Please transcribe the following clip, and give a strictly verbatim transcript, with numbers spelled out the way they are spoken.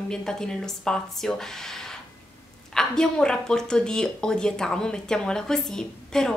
Ambientati nello spazio. Abbiamo un rapporto di odio et amo, mettiamola così, però.